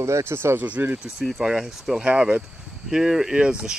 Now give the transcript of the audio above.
The exercise was really to see if I still have it. Here is the